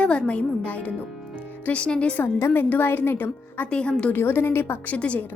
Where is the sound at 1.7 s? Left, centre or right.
Left.